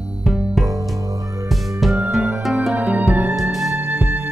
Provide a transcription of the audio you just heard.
(no speech)